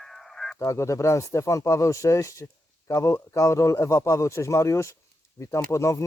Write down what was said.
Tak, odebrałem Stefan Paweł 6, Karol Ewa Paweł, cześć Mariusz. Witam ponownie.